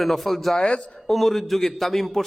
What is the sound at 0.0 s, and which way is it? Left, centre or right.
A man's voice, centre.